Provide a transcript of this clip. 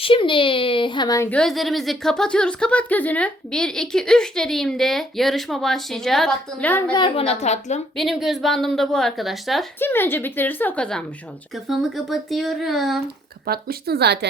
Şimdi hemen gözlerimizi kapatıyoruz. Kapat gözünü. 1, 2, 3 dediğimde yarışma başlayacak. Kapattığını Ver bana görmediğimden tatlım. Benim göz bandım da bu arkadaşlar. Kim önce bitirirse o kazanmış olacak. Kafamı kapatıyorum. Kapatmıştın zaten.